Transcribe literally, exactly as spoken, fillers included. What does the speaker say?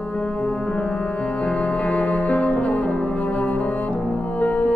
(no speech)